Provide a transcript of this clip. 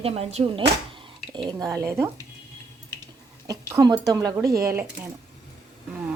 అయితే మంచిగా ఉన్నాయి, ఏం కాలేదు. ఎక్కువ మొత్తంలో కూడా చేయలే నేను.